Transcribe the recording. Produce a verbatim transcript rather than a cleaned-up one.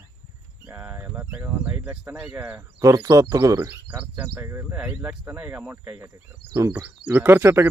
ಈಗ ಎಲ್ಲ ತಗ ಒಂದು ಐದು ಲಕ್ಷ ತನಕ ಈಗ. ಖರ್ಚು ತೆಗೆದ್ರಿ? ಖರ್ಚು ಅಂತ ತೆಗೆದಿಲ್ಲ, ಐದು ಲಕ್ಷ ತನಕ ಈಗ ಅಮೌಂಟ್ ಕೈಗೆ ಹತ್ತೈತ್ರಿ. ಹ್ಞೂ ರೀ. ಇದು ಖರ್ಚು ಎಷ್ಟಾಗೈತೆ?